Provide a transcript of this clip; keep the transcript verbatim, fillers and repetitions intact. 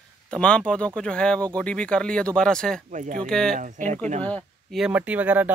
तमाम पौधों को जो है वो गोडी भी कर ली है दोबारा से, क्योंकि इनको जो है ये मट्टी वगैरह।